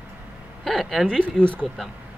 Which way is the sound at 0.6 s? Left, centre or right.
Centre.